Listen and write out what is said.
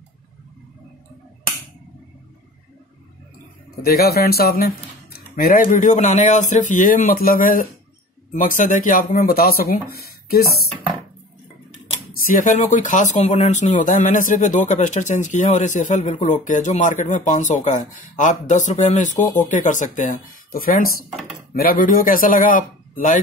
तो देखा फ्रेंड्स आपने, मेरा ये वीडियो बनाने का सिर्फ ये मकसद है कि आपको मैं बता सकूं कि CFL में कोई खास कंपोनेंट्स नहीं होता है। मैंने सिर्फ ये दो कैपेसिटर चेंज किए हैं और ये CFL बिल्कुल ओके है, जो मार्केट में 500 का है। आप 10 रुपए में इसको ओके कर सकते हैं। तो फ्रेंड्स मेरा वीडियो कैसा लगा आप लाइक।